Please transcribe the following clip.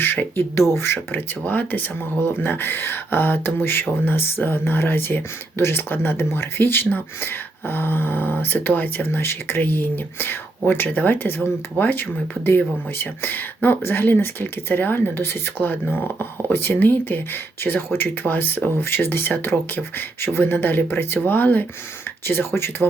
І довше працювати, саме головне, тому що в нас наразі дуже складна демографічна ситуація в нашій країні. Отже, давайте з вами побачимо і подивимося. Ну, взагалі, наскільки це реально, досить складно оцінити, чи захочуть вас в 60 років, щоб ви надалі працювали, чи захочуть вам.